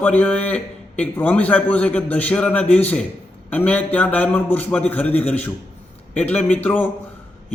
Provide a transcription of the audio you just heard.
વેપારીઓએ એક પ્રોમિસ આપ્યું છે કે દશેરાના દિવસે અમે ત્યાં ડાયમંડ બુર્સમાંથી ખરીદી કરીશું. એટલે મિત્રો.